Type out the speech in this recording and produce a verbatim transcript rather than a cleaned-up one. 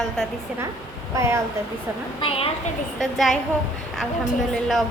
আলতা দিছে না, পায়ে আলতা দিছে না। তো যাই হোক, আলহামদুলিল্লাহ।